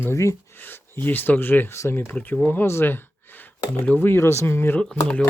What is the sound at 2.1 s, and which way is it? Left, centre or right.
Speech, left.